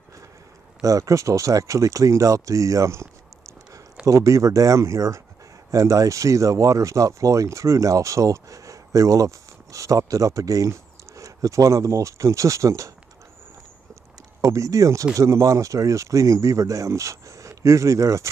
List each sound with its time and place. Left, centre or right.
0.8 s speech: right
14.4 s speech: right